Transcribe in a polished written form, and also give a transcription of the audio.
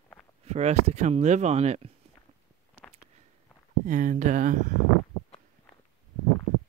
for us to come live on it. And